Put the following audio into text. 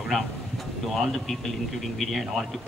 Program to all the people, including media and all to.